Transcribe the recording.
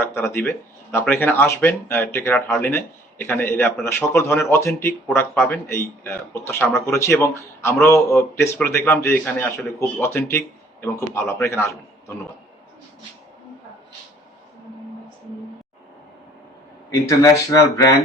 তারা দিবে। আপনারা এখানে আসবেন টেকেরহাট হারলিনে, এখানে এলে আপনারা সকল ধরনের অথেন্টিক প্রোডাক্ট পাবেন, এই প্রত্যাশা আমরা করেছি এবং আমরাও টেস্ট করে দেখলাম যে এখানে আসলে খুব অথেন্টিক এবং খুব ভালো। আপনারা এখানে আসবেন। ধন্যবাদ। International brand.